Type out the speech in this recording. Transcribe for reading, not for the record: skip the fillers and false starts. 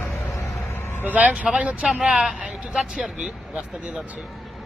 তো যাই হোক, সবাই হচ্ছে আমরা একটু যাচ্ছি আর কি, রাস্তা দিয়ে যাচ্ছি।